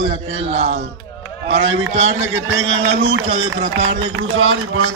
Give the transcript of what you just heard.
De aquel lado, para evitarle que tengan la lucha de tratar de cruzar y puedan.